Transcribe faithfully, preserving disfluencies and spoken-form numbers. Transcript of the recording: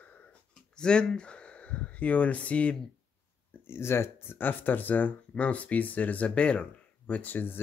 Then you will see that after the mouthpiece there is a barrel, which is